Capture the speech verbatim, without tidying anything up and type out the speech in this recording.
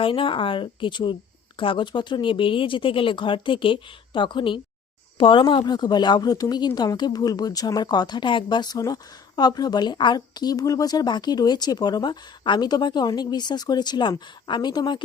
গয়না আর কিছু কাগজপত্র নিয়ে বেরিয়ে যেতে গেলে ঘর থেকে, তখনই পরমা অভ্রকে বলে, অভ্র তুমি কিন্তু আমাকে ভুল বুঝছো, আমার কথাটা একবার শোনো। অভ্র বলে, আর কি ভুল বোঝার বাকি রয়েছে পরমা? আমি তোমাকে অনেক বিশ্বাস করেছিলাম, আমি তোমাকে।